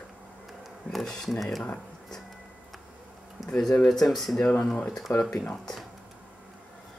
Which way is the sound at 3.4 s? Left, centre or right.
Centre.